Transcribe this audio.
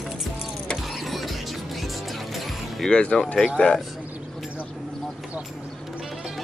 You guys don't take that? I think they put it up in the motherfucking.